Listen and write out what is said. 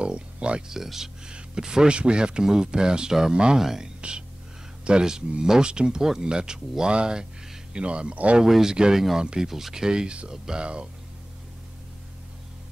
Like this. But first we have to move past our minds. That is most important. That's why, you know, I'm always getting on people's case about.